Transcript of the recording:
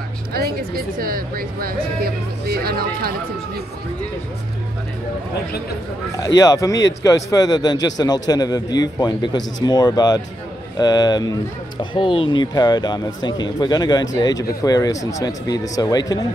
I think it's good to raise awareness for an alternative viewpoint. Yeah, for me it goes further than just an alternative viewpoint, because it's more about a whole new paradigm of thinking. If we're going to go into the age of Aquarius and it's meant to be this awakening,